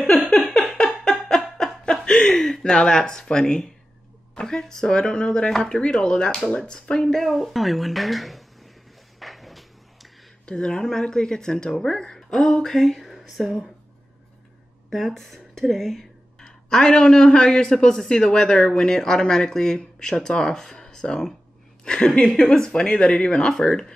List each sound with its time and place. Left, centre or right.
0.3 s a sound: centre
1.6 s chuckle: centre
4.4 s speech: centre
7.2 s speech: centre
9.2 s a sound: centre
10.4 s speech: centre
14.9 s speech: centre